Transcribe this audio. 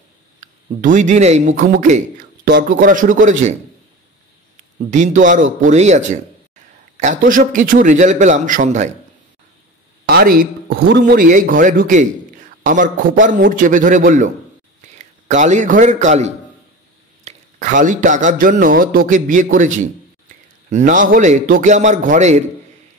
দুই দিনেই মুখে মুখে তর্ক করা শুরু করেছে। দিন তো আরও পড়েই আছে। এত সব কিছু রেজাল্ট পেলাম সন্ধ্যায়। আরিফ হুড়মুড়িয়ে ঘরে ঢুকেই আমার খোপার মুঠ চেপে ধরে বলল, কালির ঘরের কালি, খালি টাকার জন্য তোকে বিয়ে করেছি, না হলে তোকে আমার ঘরের।